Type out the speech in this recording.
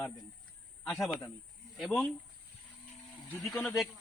পারবেন, আশাবাদ আমি। এবং যদি কোনো ব্যক্তি।